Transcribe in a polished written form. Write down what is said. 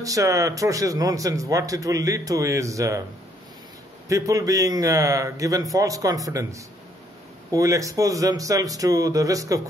Such atrocious nonsense, what it will lead to is people being given false confidence who will expose themselves to the risk of